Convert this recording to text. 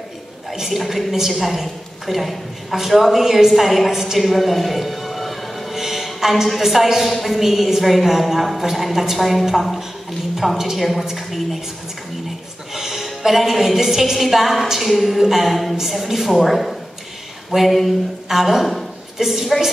I see, I couldn't miss you, Paddy, could I? After all the years, Paddy, I still remember you. And the sight with me is very bad now, and that's why I'm being prompted here, what's coming next, what's coming next. But anyway, this takes me back to 74, when ABBA, this is very